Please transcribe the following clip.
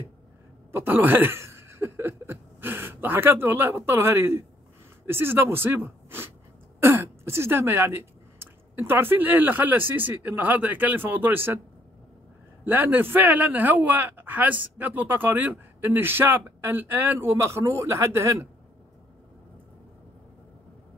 بطلوا هري. ضحكتني والله، بطلوا هري دي. السيسي ده مصيبة. السيسي ده ما يعني، انتوا عارفين إيه اللي خلى السيسي النهارده يتكلم في موضوع السد؟ لأن فعلا هو حس، جات له تقارير ان الشعب قلقان ومخنوق لحد هنا.